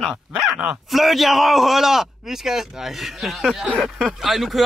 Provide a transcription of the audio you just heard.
Werner! Flyt jer røvhuller! Vi skal. Nej. Ej, nu kører.